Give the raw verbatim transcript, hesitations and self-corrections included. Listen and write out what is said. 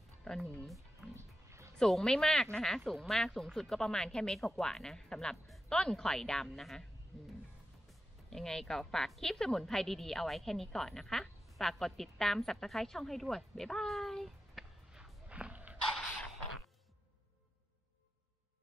ต้นนี้ สูงไม่มากนะคะ สูงมากสูงสุดก็ประมาณแค่เมตรกว่าๆนะสำหรับต้นข่อยดำนะคะ ยังไงก็ฝากคลิปสมุนไพรดีๆเอาไว้แค่นี้ก่อนนะคะ ฝากกดติดตาม subscribe ช่องให้ด้วย บ๊ายบาย